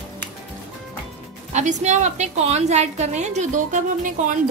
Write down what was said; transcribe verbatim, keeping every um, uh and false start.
अब इसमें हम अपने कॉर्न्स ऐड कर रहे हैं। जो दो कप हमने कॉर्न।